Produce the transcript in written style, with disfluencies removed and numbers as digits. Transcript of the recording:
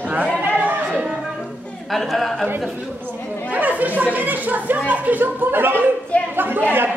Elle vous a fait le coup. Je me suis changé les chaussures parce que j'en pouvais plus. Il y a